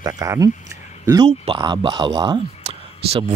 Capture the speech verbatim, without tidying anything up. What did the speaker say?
Katakan lupa bahwa sebuah.